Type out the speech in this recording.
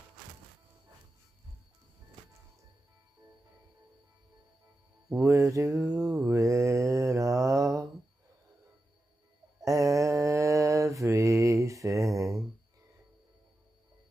We do it all, everything.